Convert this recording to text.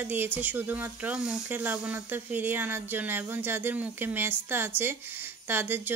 দিয়েছে শুধুমাত্র মুখের লাবণ্যতা ফিরিয়ে আনার জন্য এবং যাদের মুখে মেস্তা আছে তাদের জন্য।